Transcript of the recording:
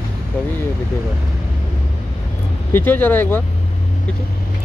तभी ये दिखेगा। खींचो जरा एक बार, खींचो।